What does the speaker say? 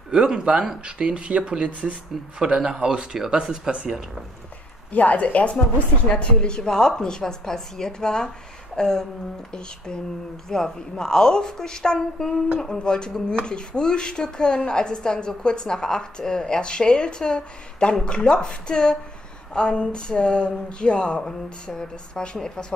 Irgendwann stehen 4 Polizisten vor deiner Haustür. Was ist passiert? Ja, also erstmal wusste ich natürlich überhaupt nicht, was passiert war. Ich bin ja wie immer aufgestanden und wollte gemütlich frühstücken, als es dann so kurz nach 8 erst schellte, dann klopfte und das war schon etwas.